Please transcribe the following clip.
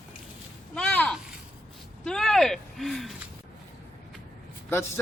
하나, 둘. 나 진짜.